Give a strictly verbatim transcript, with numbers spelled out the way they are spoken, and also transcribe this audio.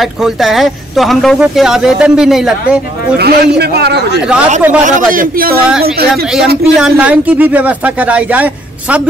खोलता है तो हम लोगों के आवेदन भी नहीं लगते। उसमें रात को बारह बजे तो एमपी ऑनलाइन की भी व्यवस्था कराई जाए। सब।